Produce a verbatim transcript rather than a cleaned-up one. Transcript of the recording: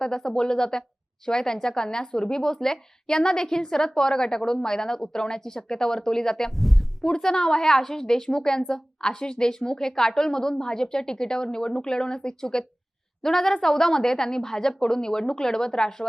असं बोललं जात आहे. शिवाय त्यांच्या कन्या सुरभी भोसले यांना देखील शरद पवार गटाकडून मैदानात उतरवण्याची शक्यता वर्तवली जाते. पुढचं नाव आहे आशिष देशमुख यांचं. आशिष देशमुख हे काटोलमधून भाजपच्या तिकिटावर निवडणूक लढवण्यास इच्छुक आहेत. दोन हजार चौदा मध्ये त्यांनी भाजपकडून निवडणूक लढवत राष्ट्रवादी.